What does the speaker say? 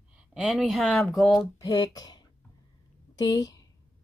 And we have Gold Pick tea.